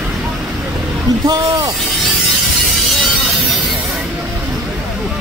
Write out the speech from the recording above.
인터!